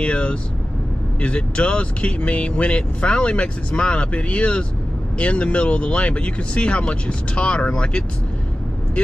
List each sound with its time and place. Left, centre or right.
0.0 s speech: left